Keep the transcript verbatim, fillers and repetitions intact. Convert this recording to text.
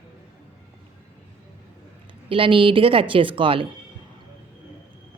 ఇలా నీట్గా కట్ చేసుకోవాలి.